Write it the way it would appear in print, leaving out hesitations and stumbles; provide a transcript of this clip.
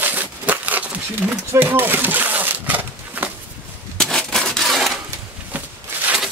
Ik zit nu 2,5 voet water.